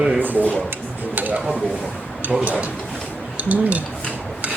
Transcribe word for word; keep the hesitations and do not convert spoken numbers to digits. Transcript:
이거 먹어봐. 이거 약간 먹어봐. 저도 맛있어. 음.